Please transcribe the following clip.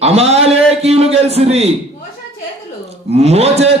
అమాలేకీయులు గెలిసిరి. మోషే చేతులు. మోషే.